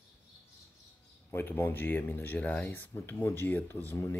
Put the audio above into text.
Muito bom dia, Minas Gerais. Muito bom dia a todos os